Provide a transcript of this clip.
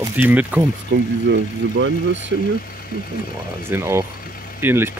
Ob die mitkommen. Es kommen diese beiden Würstchen hier. Boah, sehen auch ähnlich.